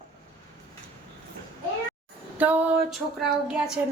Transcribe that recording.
તો છોકરાઓ ગયા છે.